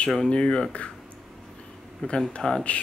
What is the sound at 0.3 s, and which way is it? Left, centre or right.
Speech, left.